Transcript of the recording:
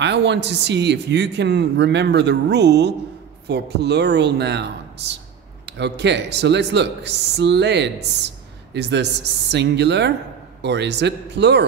I want to see if you can remember the rule for plural nouns. Okay, so let's look. Sleds. Is this singular or is it plural?